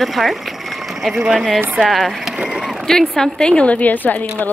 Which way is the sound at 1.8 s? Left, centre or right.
Centre.